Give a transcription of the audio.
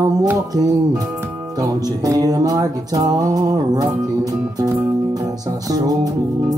I'm walking, don't you hear my guitar rocking as I stroll?